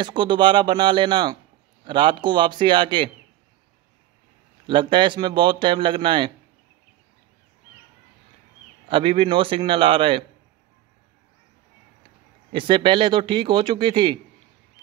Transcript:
इसको दोबारा बना लेना रात को वापसी आके। लगता है इसमें बहुत टाइम लगना है। अभी भी नो सिग्नल आ रहा है। इससे पहले तो ठीक हो चुकी थी।